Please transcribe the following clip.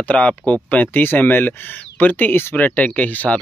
आपको 35 ml प्रति spray tank के हिसाब।